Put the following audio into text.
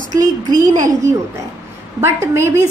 Mostly green algae होता है, but may be.